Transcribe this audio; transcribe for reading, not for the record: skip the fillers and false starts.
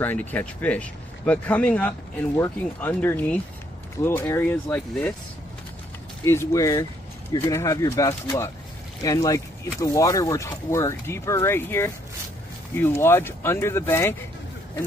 Trying to catch fish. But coming up and working underneath little areas like this is where you're gonna have your best luck. And like if the water were deeper right here, you lodge under the bank. And